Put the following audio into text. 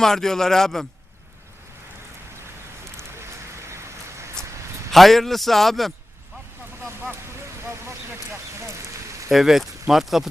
Var diyorlar abim. Hayırlısı abim. Kapıdan baktırıyor, kapıda kürek yaktırıyor. Evet, Mart Kapı.